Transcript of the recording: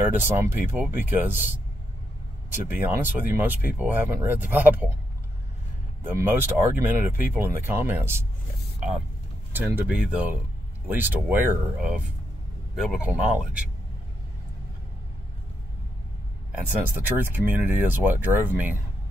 To some people because, to be honest with you, most people haven't read the Bible. The most argumentative people in the comments tend to be the least aware of biblical knowledge. And since the truth community is what drove me